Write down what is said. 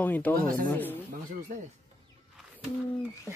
Y todo lo demás. ¿Van a ser ustedes?